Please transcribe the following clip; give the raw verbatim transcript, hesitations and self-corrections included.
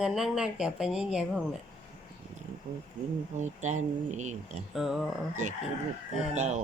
เงินนักๆจะไปใหญ่ๆพ่องน่ะ ไปกินไปตันเองกะ อ๋อ แจกลูกกูเต้า。